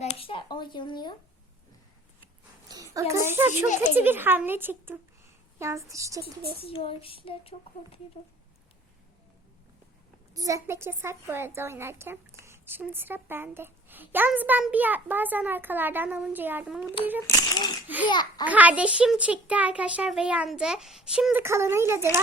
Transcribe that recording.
Arkadaşlar, o yanıyor. Arkadaşlar, çok kötü bir hamle çektim. Yalnız düşecek gibi. Titriyor arkadaşlar, çok korkuyorum. Düzeltmek yasak bu arada oynarken. Şimdi sıra bende. Yalnız ben bazen arkalardan alınca yardım alabilirim. Ya. Kardeşim çekti arkadaşlar ve yandı. Şimdi kalanıyla devam.